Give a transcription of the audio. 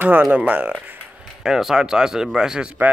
On the matter. And his heart size of the breast is bad.